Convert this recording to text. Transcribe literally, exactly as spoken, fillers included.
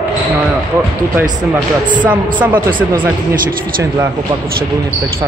No, o, tutaj z tym akurat sam, samba to jest jedno z najtrudniejszych ćwiczeń dla chłopaków, szczególnie tutaj.